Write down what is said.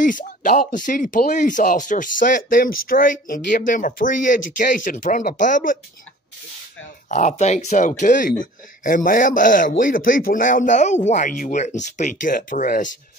Dalton City police officer set them straight and give them a free education from the public? I think so, too. And, ma'am, we the people now know why you wouldn't speak up for us.